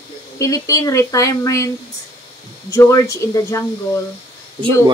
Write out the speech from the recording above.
Philippine Retirement George in the Jungle.